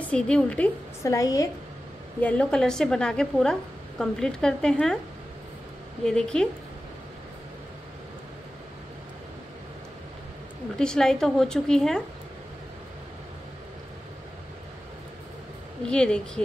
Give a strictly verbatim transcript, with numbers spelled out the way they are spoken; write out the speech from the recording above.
सीधी उल्टी सिलाई एक येलो कलर से बना के पूरा कंप्लीट करते हैं। ये देखिए उल्टी सिलाई तो हो चुकी है। ये देखिए।